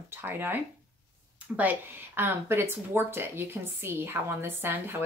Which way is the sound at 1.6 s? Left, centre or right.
Right.